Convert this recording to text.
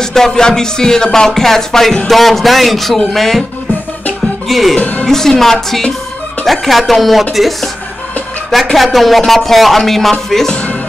Stuff y'all be seeing about cats fighting dogs, that ain't true, man. Yeah, you see my teeth. That cat don't want this. That cat don't want my paw, I mean my fist.